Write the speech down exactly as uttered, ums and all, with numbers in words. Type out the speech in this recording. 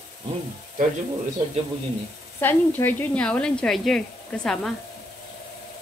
Mm, chargeable, rechargeable yun eh. Saan yung charger niya? Walang charger kasama.